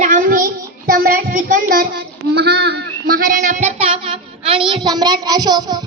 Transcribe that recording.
आम्ही सम्राट सिकंदर, महाराणा प्रताप आणि सम्राट अशोक.